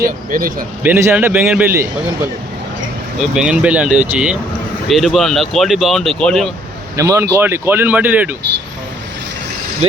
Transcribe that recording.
బెనిషన్ అంటే బెంగన్పల్లి. బంగినపల్లి. బెంగన్పల్లి అంటే వచ్చి 1000 రూపాయలు అంట. క్వాలిటీ బాగుంటుంది, quality number 1 quality. క్వాలిటీని బట్టి రేటు.